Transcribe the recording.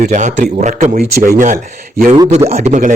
രാത്രി ഉറക്കമൊഴിച്ചു കഴിഞ്ഞാൽ 70 അടിമകളെ.